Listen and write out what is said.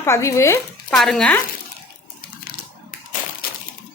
பதிவு பாருங்க.